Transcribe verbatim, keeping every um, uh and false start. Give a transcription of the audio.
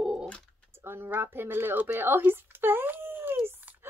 Unwrap him a little bit. Oh, his face!